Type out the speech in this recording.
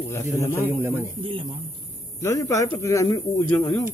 Hindi naman sa'yo yung laman eh. Hindi lamang. Lalo pare, pag kinain mo yung uod ng ano.